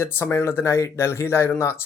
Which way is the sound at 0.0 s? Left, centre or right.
Left.